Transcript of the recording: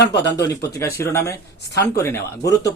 প্রধান দৈনিক পত্রিকার শিরোনামে স্থান করে নেওয়া গুরুত্ব।